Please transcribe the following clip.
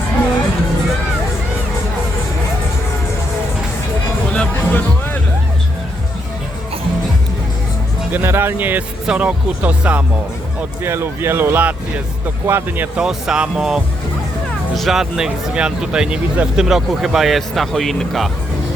Generalnie jest co roku to samo. Od wielu, wielu lat jest dokładnie to samo. Żadnych zmian tutaj nie widzę. W tym roku chyba jest ta choinka.